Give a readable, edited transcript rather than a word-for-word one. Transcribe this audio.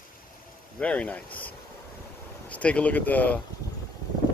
Very nice. Let's take a look at the